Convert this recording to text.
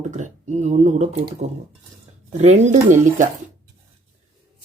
போட்டுக்கிறேன், நீங்கள் ஒன்று கூட போட்டுக்கோங்க. 2 நெல்லிக்காய்.